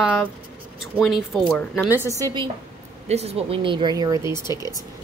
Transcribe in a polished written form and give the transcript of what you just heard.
5, 24. Now, Mississippi, this is what we need right here are these tickets.